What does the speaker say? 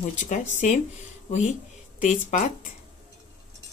हो चुका है। सेम वही तेजपात।